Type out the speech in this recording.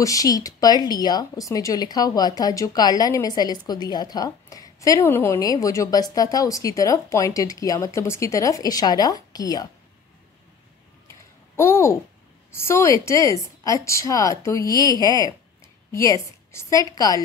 वो शीट पढ़ लिया, उसमें जो लिखा हुआ था, जो कार्ला ने मिस एलिस को दिया था। फिर उन्होंने वो जो बस्ता था उसकी तरफ पॉइंटेड किया, मतलब उसकी तरफ इशारा किया। Oh, so it is, अच्छा तो ये है। Yes, said Carla.